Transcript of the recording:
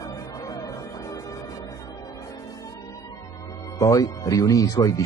Poi riunì i suoi discepoli.